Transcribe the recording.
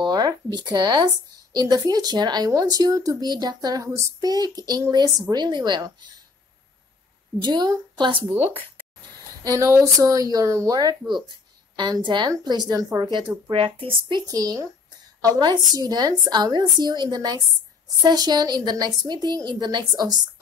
Because in the future, I want you to be a doctor who speak English really well. Do classbook and also your workbook. And then please don't forget to practice speaking. Alright, students, I will see you in the next session, in the next meeting, in the next.